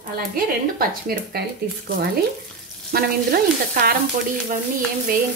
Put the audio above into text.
అలాగే 2 పచ్చిమిరపకాయలు తీసుకోవాలి. మనం ఇందులో ఇంకా కారం పొడి ఇవన్నీ ఏం వేయం.